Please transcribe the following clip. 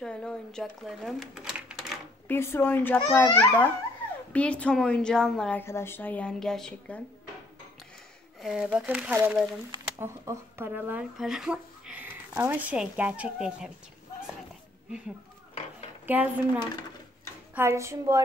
Şöyle oyuncaklarım. Bir sürü oyuncak var burada. Bir ton oyuncağım var arkadaşlar yani gerçekten. Bakın paralarım. Oh oh paralar paralar. Ama şey gerçek değil tabii ki. Zaten. Gel Zümra. Kardeşim bu arada.